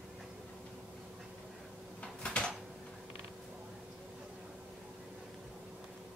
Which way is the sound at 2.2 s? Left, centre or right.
Centre.